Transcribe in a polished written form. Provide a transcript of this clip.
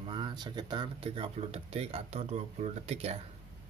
Sekitar 30 detik atau 20 detik ya.